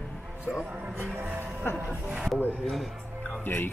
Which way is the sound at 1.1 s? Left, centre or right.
Right.